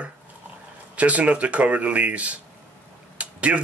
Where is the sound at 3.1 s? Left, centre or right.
Right.